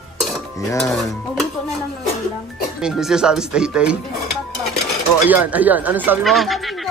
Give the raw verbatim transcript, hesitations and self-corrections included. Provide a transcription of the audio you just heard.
Ayan. Magluto na lang ng ulam. May sinasabi si Taytay. Oh, ayan, ayan. Ano sabi mo?